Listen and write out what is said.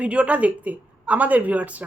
ভিডিওটা দেখতে আমাদের ভিউয়ার্সরা।